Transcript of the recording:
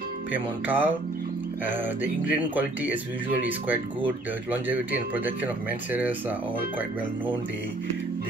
Pierre Montale. The ingredient quality as usual is quite good. The longevity and projection of Manceras are all quite well known. They